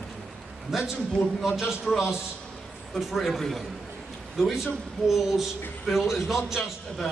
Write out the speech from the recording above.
And that's important not just for us, but for everyone. Louisa Wall's bill is not just about